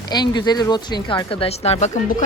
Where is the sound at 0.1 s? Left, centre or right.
Centre.